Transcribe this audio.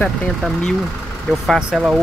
70 mil, eu faço ela.